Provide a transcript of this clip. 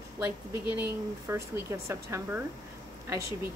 Like the beginning, first week of September, I should be